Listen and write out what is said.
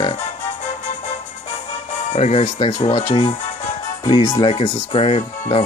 Alright guys, thanks for watching. Please like and subscribe. That'll